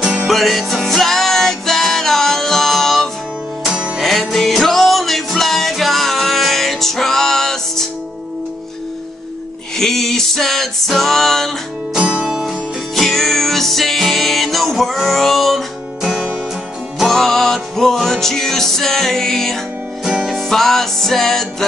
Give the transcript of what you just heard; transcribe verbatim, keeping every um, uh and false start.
But it's a flag that I love, and the only flag I trust. He said, son, have you seen the world? What would you say if I said that?